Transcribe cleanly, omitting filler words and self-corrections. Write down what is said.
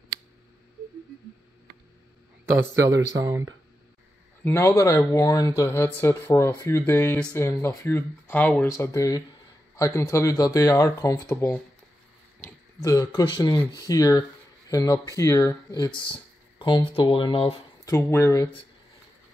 That's the other sound. Now that I've worn the headset for a few days and a few hours a day, I can tell you that they are comfortable. The cushioning here and up here, it's comfortable enough to wear it.